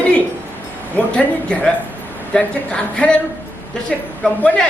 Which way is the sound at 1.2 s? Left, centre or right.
Centre.